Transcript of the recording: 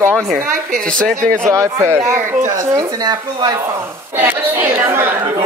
On here. It's the same thing as the iPad. It's an Apple iPhone.